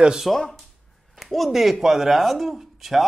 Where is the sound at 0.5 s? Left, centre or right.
Centre.